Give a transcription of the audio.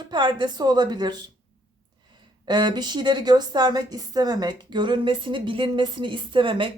Perdesi olabilir. Bir şeyleri göstermek istememek, görünmesini, bilinmesini istememek.